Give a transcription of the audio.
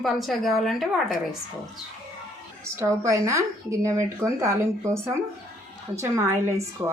పలచగా కావాలంటే వాటర్ వేసుకోవచ్చు. స్టవ్ పైన గిన్నె పెట్టుకొని తాలింపు కోసం కొంచెం ఆయిల్ వేసుకోవాలి.